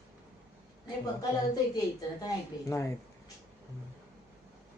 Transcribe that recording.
नाही, पंखा लागला तर इथे यायचं, नाही तर नाही इकडे. नाही.